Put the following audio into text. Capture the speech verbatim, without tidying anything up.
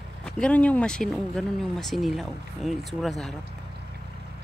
Ganon yung machine, oh. Ganon yung machine nila, oh. Yung itsura sa harap.